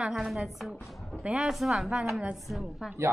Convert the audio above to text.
他们才吃，等一下要吃晚饭，他们才吃午饭。